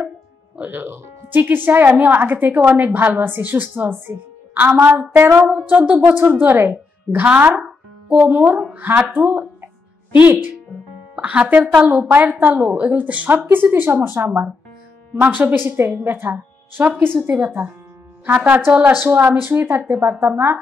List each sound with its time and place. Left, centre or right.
0.6 s a woman's voice: right
8.3 s speech: right
10.2 s speech: right